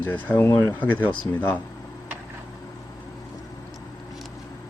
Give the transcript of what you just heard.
이제 사용을 하게 되었습니다.